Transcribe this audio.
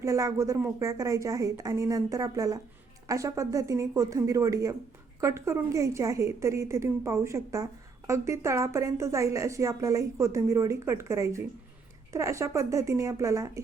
आपल्याला अगोदर मोकळ्या करायच्या आहेत आणि नंतर आपल्याला अशा पद्धतीने कोथिंबीर वडी कट करून घ्यायची आहे. तर इथे तुम्ही पाहू शकता, अगदी तळापर्यंत जाईल अशी आपल्याला ही कोथिंबीर वडी कट करायची. तर अशा पद्धतीने आपल्याला.